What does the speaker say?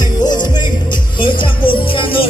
Thành phố Hồ Chí Minh với trang phục ca ngợi.